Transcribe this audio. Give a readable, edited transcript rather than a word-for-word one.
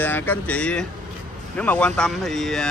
Các anh chị nếu mà quan tâm thì.